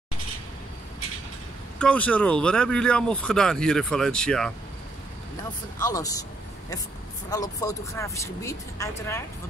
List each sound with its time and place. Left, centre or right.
1.8 s speech: centre
5.9 s speech: centre
7.2 s speech: centre